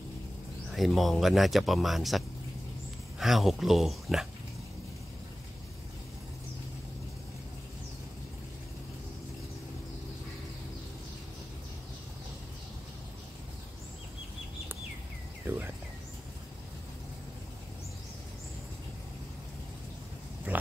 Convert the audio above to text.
ให้มองก็น่าจะประมาณสัก 5-6 โลนะ ดูฮะ